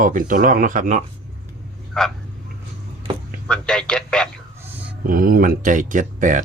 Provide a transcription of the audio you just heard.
เป็นตัวรองเนาะครับเนาะ ครับ มั่นใจ 78 มันใจ78